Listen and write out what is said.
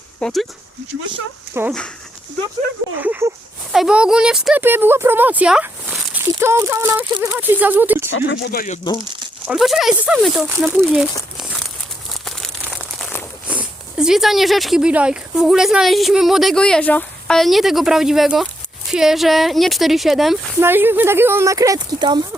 Patyk? Rzuciłeś tam? Tak. Dlaczego? Ej, bo ogólnie w sklepie była promocja i to udało nam się wyhaczyć za złoty. A propos na jedno. Poczekaj, zostawmy to na później. Zwiedzanie rzeczki be like. W ogóle znaleźliśmy młodego jeża, ale nie tego prawdziwego. Że nie 4,7. Znaleźliśmy takiego na kredki tam.